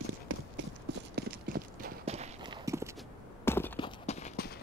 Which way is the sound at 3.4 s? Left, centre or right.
Centre.